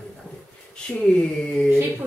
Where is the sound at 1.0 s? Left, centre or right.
Centre.